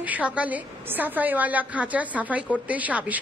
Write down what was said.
সকালে সাফাইওয়ালা খাঁচা সাফাই করতে এসে।